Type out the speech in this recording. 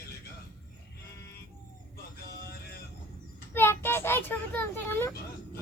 একা একাই ছবি তুলছে কেন?